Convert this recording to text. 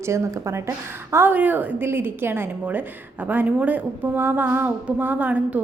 എന്നൊക്കെ പറഞ്ഞിട്ട് ആ ഒരു ഇതിലിരിക്കുകയാണ് അനുമോള്. അപ്പോൾ അനുമോള് ഉപ്പുമാവാണെന്ന്.